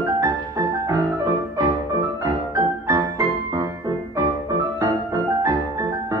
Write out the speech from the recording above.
(no speech)